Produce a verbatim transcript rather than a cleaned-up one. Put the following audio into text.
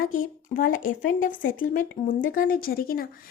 అలాగే వాళ్ళ F and F settlement ముందుగానే జరిగిన.